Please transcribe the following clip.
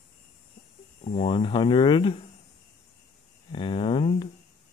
100 and